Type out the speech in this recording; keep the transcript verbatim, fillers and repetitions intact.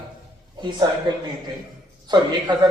ही cycle मिळते, sorry, एक हजार.